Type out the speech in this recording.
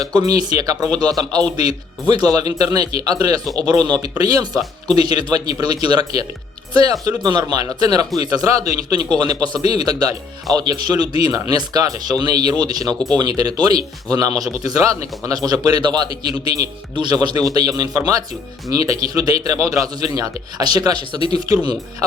Комісія, яка проводила там аудит, виклала в інтернеті адресу оборонного підприємства, куди через 2 дні прилетіли ракети. Це абсолютно нормально, це не рахується зрадою, ніхто нікого не посадив і так далі. А от якщо людина не скаже, що в неї є родичі на окупованій території, вона може бути зрадником, вона ж може передавати тій людині дуже важливу таємну інформацію. Ні, таких людей треба одразу звільняти. А ще краще садити в тюрму.